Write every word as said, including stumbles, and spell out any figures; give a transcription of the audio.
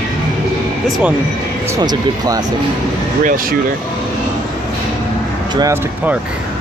This one, this one's a good classic. Rail shooter. Jurassic Park.